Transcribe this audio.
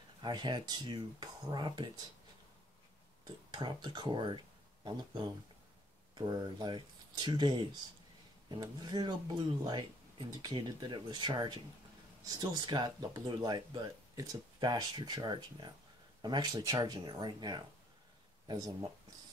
I had to prop the cord on the phone for like 2 days, and a little blue light indicated that it was charging. Still's got the blue light, but it's a faster charge now. I'm actually charging it right now as I'm